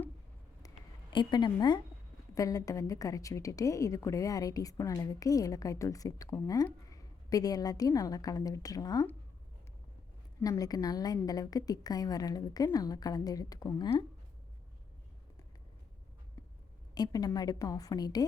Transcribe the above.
இப்போ நம்ம வெல்லத்தை வந்து கரைச்சி விட்டுட்டு இது கூடவே அரை டீஸ்பூன் அளவுக்கு ஏலக்காய் தூள் சேர்த்துக்கோங்க. இப்போ இது எல்லாத்தையும் நல்லா கலந்து விட்டுறலாம். நம்மளுக்கு நல்லா இந்த அளவுக்கு திக்காய் வர அளவுக்கு நல்லா கலந்து எடுத்துக்கோங்க. இப்போ நம்ம அடுப்பை ஆஃப் பண்ணிவிட்டு